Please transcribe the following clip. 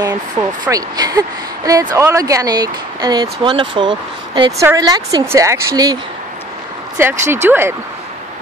And for free. And it's all organic and it's wonderful and it's so relaxing to actually do it.